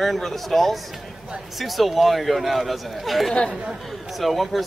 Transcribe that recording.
Were the stalls. Seems so long ago now, doesn't it? Right? So one person.